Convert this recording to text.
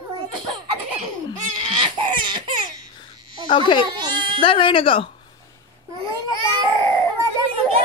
Okay, let Raina go.